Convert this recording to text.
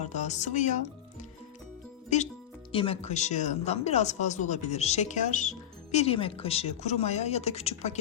Bardağı sıvı yağ, 1 yemek kaşığından biraz fazla olabilir şeker, 1 yemek kaşığı kuru maya ya da küçük paket.